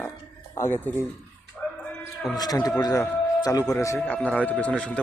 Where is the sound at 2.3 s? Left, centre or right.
Left.